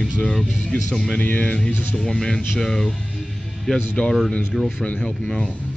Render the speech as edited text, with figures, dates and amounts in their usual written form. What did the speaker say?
Though, he gets so many in. He's just a one-man show. He has his daughter and his girlfriend help him out.